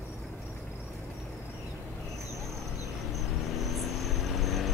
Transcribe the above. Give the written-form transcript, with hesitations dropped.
(no speech)